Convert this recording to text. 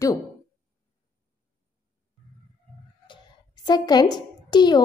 2. Second, TO.